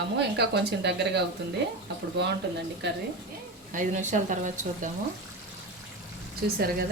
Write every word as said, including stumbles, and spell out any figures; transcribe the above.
ఇంకా కొంచెం దగ్గరగా అవుతుంది, అప్పుడు బాగుంటుందండి కర్రీ. ఐదు నిమిషాల తర్వాత చూద్దాము. చూసారు కదా.